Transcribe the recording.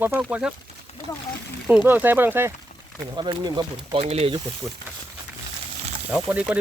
วด ฟ้าวกวดครับ บ่ต้องใส่ บ่ต้องใส่ นี่ว่ามันมีครับปุ่น กองอีเล่อยู่ปุ่น ปุ่น เอา กวดดี กวดดี